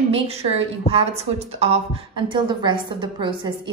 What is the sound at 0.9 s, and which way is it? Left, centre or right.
A woman's voice, centre.